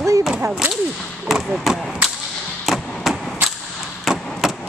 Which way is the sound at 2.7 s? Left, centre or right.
Centre.